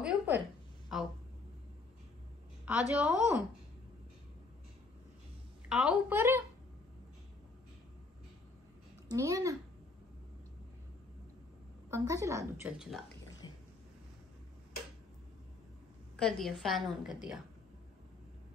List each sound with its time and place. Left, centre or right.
0.0 s a sound: centre
2.6 s a woman's voice: centre
5.7 s a woman's voice: centre
9.1 s a woman's voice: centre
11.9 s a woman's voice: centre
13.4 s a sound: centre
16.2 s a woman's voice: centre